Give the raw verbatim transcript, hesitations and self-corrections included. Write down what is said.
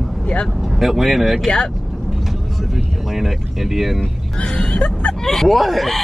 Yep. Atlantic. Yep. Pacific, Atlantic, Indian. What?